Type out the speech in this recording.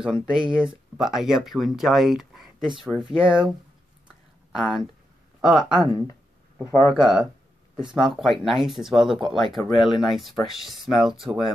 On these, but I hope you enjoyed this review. And before I go, they smell quite nice as well. They've got like a really nice fresh smell to them.